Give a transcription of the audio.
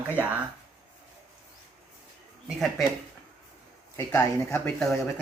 ขยา มีไข่เป็ด ไข่ไก่นะครับใบเตยเอาไว้